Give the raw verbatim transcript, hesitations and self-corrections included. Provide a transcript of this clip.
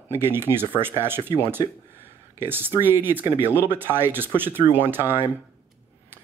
Again, you can use a fresh patch if you want to. Okay, this is three eighty. It's gonna be a little bit tight. Just push it through one time.